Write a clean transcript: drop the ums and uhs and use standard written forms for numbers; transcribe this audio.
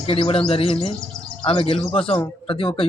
Ticket ఇవ్వడం జరిగింది. ఆమె గెలుపు కోసం ప్రతి ఒక్క.